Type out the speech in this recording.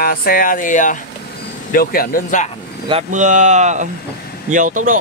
Xe thì điều khiển đơn giản, gạt mưa nhiều tốc độ.